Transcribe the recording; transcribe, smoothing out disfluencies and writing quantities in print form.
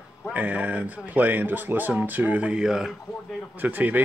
and play and just listen to the TV.